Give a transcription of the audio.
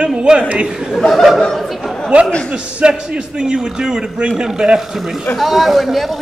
Him away. What is the sexiest thing you would do to bring him back to me? Oh, I would nibble.